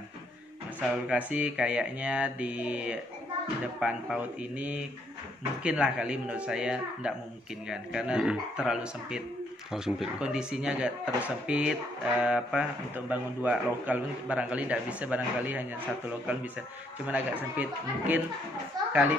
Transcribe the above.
Masalah lokasi kayaknya di depan PAUD ini mungkinlah kali menurut saya tidak memungkinkan karena terlalu sempit. Terlalu sempit. Kondisinya agak terlalu sempit, untuk bangun dua lokal pun barangkali tidak bisa, barangkali hanya satu lokal bisa, cuman agak sempit. Mungkin kali.